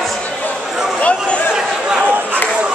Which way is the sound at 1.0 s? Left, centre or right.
Left.